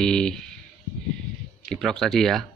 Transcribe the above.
Kiprox tadi ya.